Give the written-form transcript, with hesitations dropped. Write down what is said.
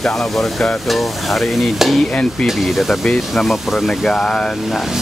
Ta'ala wabarakatuh. Hari ini DNPB, Database Nama Perniagaan.